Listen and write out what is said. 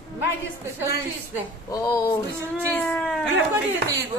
ꯃꯥꯒꯤ special cheese ꯅꯦ꯫ ꯑꯣ꯫ Special cheese.